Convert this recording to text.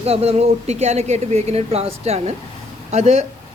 ആകുമ്പോൾ നമ്മൾ ഒട്ടിക്കാനൊക്കെ ആയിട്ട് ഉപയോഗിക്കുന്ന ഒരു പ്ലാസ്റ്ററാണ് അത്.